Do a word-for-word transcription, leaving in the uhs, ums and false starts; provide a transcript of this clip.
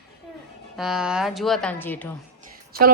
હા, જુઓ તાન જેઠો. ચલો.